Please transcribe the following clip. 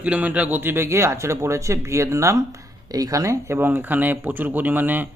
Kilometre গতিবেগে আছড়ে পড়েছে ভিয়েতনাম এইখানে, এবং এখানে প্রচুর পরিমাণে।